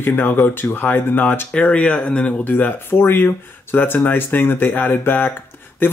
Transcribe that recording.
You can now go to hide the notch area and then it will do that for you. So that's a nice thing that they added back. They've